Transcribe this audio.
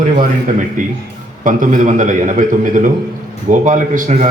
వారింట మెట్టి 1989లో Gopalakrishna.